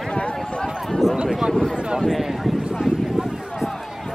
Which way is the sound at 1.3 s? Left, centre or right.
Centre.